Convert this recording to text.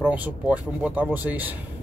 Um suporte para botar vocês.